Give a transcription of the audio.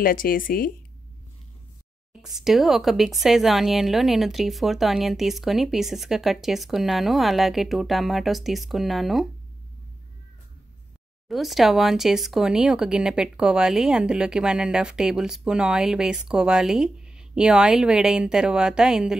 ఇలా చేసి. నెక్స్ట్ ఒక బిగ్ సైజ్ ఆనియన్లో నేను 3/4 ఆనియన్ తీసుకొని పీసెస్గా కట్ చేసుకున్నాను. అలాగే 2 టమాటోస్ తీసుకున్నాను. ఇప్పుడు స్టవ్ ఆన్ చేసుకొని ఒక గిన్నె పెట్టుకోవాలి. అందులోకి 1.5 table spoon oil వేసుకోవాలి. ఈ ఆయిల్ వేడైన తర్వాత ఇందులో